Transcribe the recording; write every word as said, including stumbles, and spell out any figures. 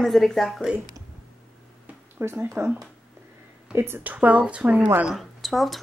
Is it exactly? Where's my phone? It's twelve twenty-one. twelve.